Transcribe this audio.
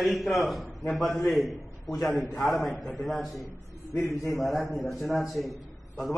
ચરિત્ર ને બદલે પૂજાની ઢાળમાં એક ઘટના છે, વીર વિજય મહારાજની રચના છે. ભગવાન.